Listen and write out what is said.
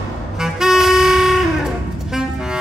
(no speech)